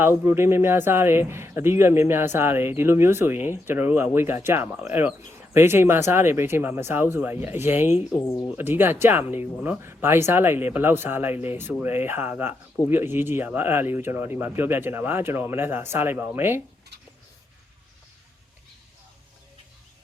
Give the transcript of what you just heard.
ဘူး protein များများစားတယ်အသီးရွက်များများစားတယ်ဒီလိုမျိုးဆိုရင်ကျွန်တော်တို့က weight ကကျမှာပဲ။အဲ့တော့ဘယ်ချိန်မှာစားတယ်ဘယ်ချိန်မှာမစားဘူးဆိုတာကြီးအရင်ဟိုအဓိကကျမနေဘူးပေါ့နော်။ဘာကြီးစားလိုက်လဲဘယ်လောက်စားလိုက်လဲဆိုတဲ့ဟာကပိုပြီးအရေးကြီးရပါ။အဲ့ဒါလေးကိုကျွန်တော်ဒီမှာပြောပြချင်တာပါ။ကျွန်တော်မနက်စာစားလိုက်ပါဦးမယ်။